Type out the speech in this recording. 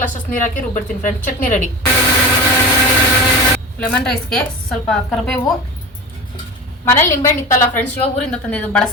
Glasses ನೀರು ಹಾಕಿ ರುಬ್ಬಿಡ್ತೀನಿ friends. Chutney ready. Lemon ರೈಸ್ಗೆ ಸ್ವಲ್ಪ ಕರಿಬೇವು. ಮನೇಲಿ ನಿಂಬೆಹಣ್ಣು ಇತ್ತಲ್ಲ ಫ್ರೆಂಡ್ಸ್, ಇವಾಗ ಊರಿಂದ ತಂದಿದ್ದು.